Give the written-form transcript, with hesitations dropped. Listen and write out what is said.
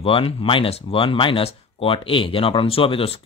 One minus cot A, જેનો આપણને શું આપ્યો? તો.